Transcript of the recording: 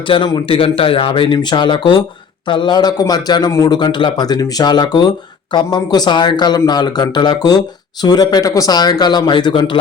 మధ్యాహ్నం 1:50, తల్లాడకు మధ్యాహ్నం 3:10, ఖమ్మంకు సాయంకాలం 4 గంటలకు, సూర్యాపేటకు సాయంకాలం 5 గంటల.